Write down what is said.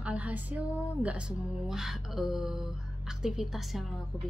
Alhasil nggak semua aktivitas yang aku